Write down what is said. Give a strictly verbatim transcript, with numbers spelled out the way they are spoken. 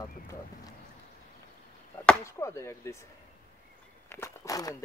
То так. Так не шкода, як десь хвилин.